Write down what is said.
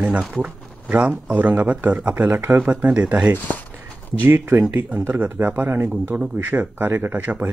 नागपूर, राम औरंगाबादकर आपल्याला ठळक बातम्या देत आहे. G20 अंतर्गत व्यापार आणि गुंतवणूक विषयक कार्यगटाच्या पहिल्या.